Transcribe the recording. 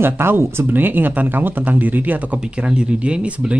Nggak tahu sebenarnya ingatan kamu tentang diri dia atau kepikiran diri dia ini sebenarnya.